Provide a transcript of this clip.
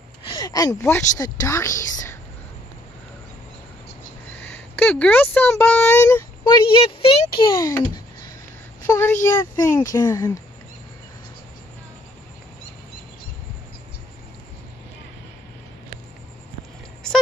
And watch the doggies. Good girl, Sunbun. What are you thinking? What are you thinking?